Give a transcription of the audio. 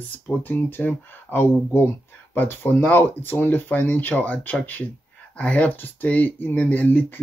Sporting team, I will go. But for now, it's only financial attraction. I have to stay in an elite.